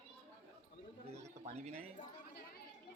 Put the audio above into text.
तो पानी भी नहीं।